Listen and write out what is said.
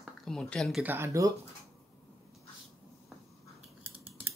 Kemudian kita aduk.